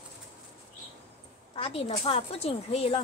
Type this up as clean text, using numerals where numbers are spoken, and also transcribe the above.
打顶的话，不仅可以让